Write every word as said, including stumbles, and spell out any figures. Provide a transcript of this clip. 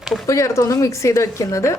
ഉപ്പ് ചേർത്തൊന്ന് മിക്സ് ചെയ്ത് വെക്കുന്നത്.